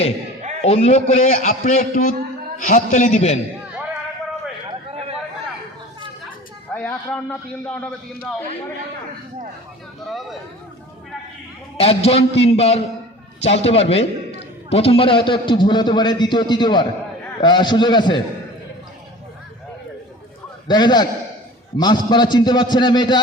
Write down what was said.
অনুরোধ করে আপনি একটু হাততালি দিবেন। এক রাউন্ড না, তিন রাউন্ড হবে, তিন রাউন্ড। একজন তিনবার চালতে পারবে। প্রথমবারে হয়তো একটু ভুল হতে পারে, দ্বিতীয় তৃতীয়বার সুযোগ আছে। দেখা যাক, মাস্ক পরা চিনতে পারছে না মেয়েটা।